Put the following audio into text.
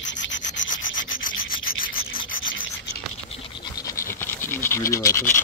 Video.